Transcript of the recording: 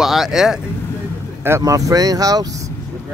I at my friend's house.